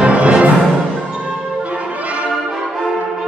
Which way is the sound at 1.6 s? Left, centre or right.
Right.